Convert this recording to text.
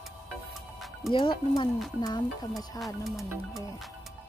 เยอะน้ำมันน้ำธรรมชาติน้ำมันแร่